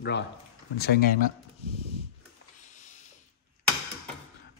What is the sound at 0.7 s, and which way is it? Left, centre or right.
Speech, left.